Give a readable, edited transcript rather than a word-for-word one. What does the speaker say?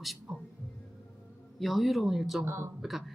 싶어. 여유로운 일정으로. 그러니까.